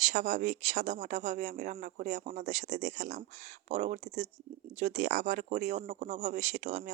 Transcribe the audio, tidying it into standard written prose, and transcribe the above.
স্বাভাবিক সাদামাটাভাবে আমি রান্না করে আপনাদের সাথে দেখালাম। পরবর্তীতে যদি আবার করি অন্য কোনোভাবে সেটাও আমি।